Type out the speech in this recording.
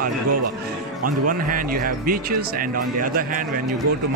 Goa. On the one hand, you have beaches, and on the other hand, when you go to